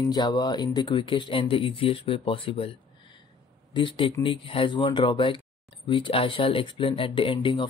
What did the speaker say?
In Java in the quickest and the easiest way possible. This technique has one drawback which I shall explain at the ending of.